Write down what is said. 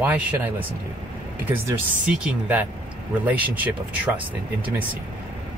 Why should I listen to you? Because they're seeking that relationship of trust and intimacy.